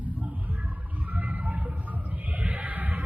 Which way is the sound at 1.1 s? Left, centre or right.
Right.